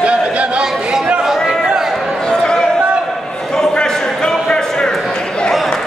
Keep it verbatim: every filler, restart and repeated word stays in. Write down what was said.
Again, again, up. Toe pressure, toe pressure.